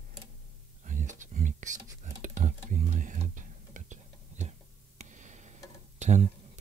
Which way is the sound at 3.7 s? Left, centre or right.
Right.